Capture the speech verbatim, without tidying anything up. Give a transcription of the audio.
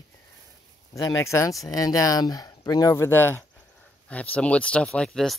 Does that make sense? And um, bring over the, I have some wood stuff like this.